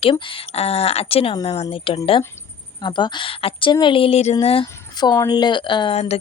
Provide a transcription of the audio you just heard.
അച്ഛനും അമ്മയും വന്നിട്ടുണ്ട്. അപ്പോൾ അച്ഛൻ വെളിയിലിരുന്ന് ഫോണിൽ.